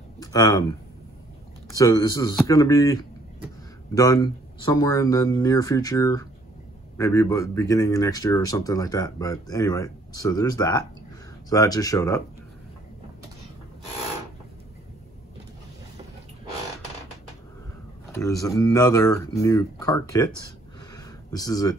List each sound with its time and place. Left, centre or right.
0.2 s speech: centre
1.8 s speech: centre
18.1 s speech: centre
20.9 s a sound: centre